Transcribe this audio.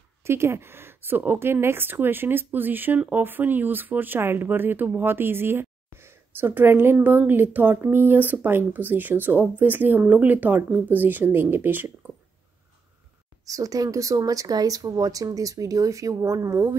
ठीक है। So okay, next question is position often use for child birth, ये तो बहुत ईजी है। सो ट्रेंडलेनबर्ग, लिथोटमी या supine position. So obviously हम लोग लिथोटमी पोजीशन देंगे पेशेंट को। So thank you so much guys for watching this video. If you want more